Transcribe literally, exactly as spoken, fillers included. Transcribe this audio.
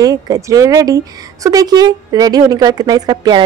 गजरे रेडी। सो देखिए रेडी होने के बाद कितना इसका प्यारा।